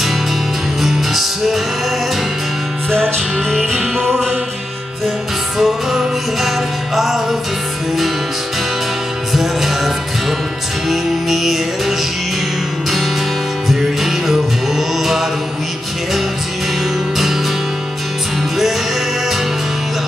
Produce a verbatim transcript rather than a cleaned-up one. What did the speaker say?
When you said that you needed more than before we had all of the things that have come between me and you, there ain't a whole lot we can do to mend.